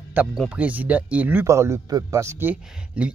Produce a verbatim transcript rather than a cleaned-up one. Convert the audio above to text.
Tap gon président élu par le peuple parce que li.